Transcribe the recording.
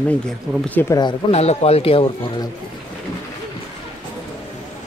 இங்கே இருக்கும். ரொம்ப சீப்பராக இருக்கும், நல்ல குவாலிட்டியாகவும் இருக்கும் ஓரளவுக்கு.